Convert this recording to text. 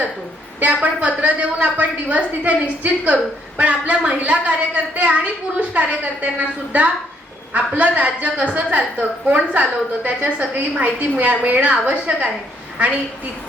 जातो. ते आपण पत्र देऊन आपण दिवस तिथे निश्चित करू. पण आपल्या महिला कार्यकर्ते आणि पुरुष कार्यकर्त्यांना सुद्धा आपलं राज्य कसं चालतं, कोण चालवतं, त्याच्या सगळी माहिती मिळणं आवश्यक आहे. आणि ती